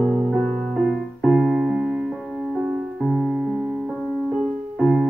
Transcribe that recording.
(no speech)